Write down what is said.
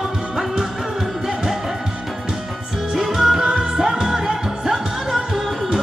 왔는데 지나간 세월에 서러운.